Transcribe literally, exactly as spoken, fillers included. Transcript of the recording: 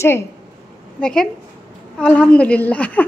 দেখেন, আলহামদুলিল্লাহ।